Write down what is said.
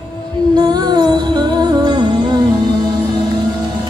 No.